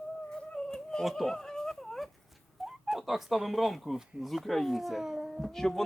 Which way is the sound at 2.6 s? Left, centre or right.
Centre.